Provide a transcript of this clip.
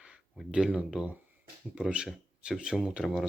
Отдельно до. Ну, коротше, це в цьому треба.